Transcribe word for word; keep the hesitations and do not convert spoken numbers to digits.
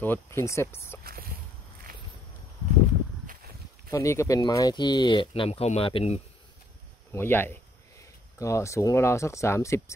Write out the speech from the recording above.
Rose Princess ต้นนี้ก็เป็นไม้ที่นำเข้ามาเป็น หัวใหญ่ ก็สูงราวๆสัก สามสิบ